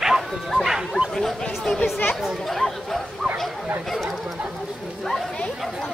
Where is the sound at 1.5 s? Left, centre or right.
Centre.